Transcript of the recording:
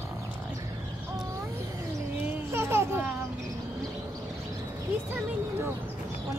Ay, lindo, mami. He's coming in.